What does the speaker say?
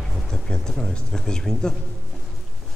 Czwarte piętro, jest tu jakaś winda?